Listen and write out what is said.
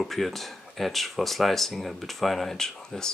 Appropriate edge for slicing, a bit finer edge on this.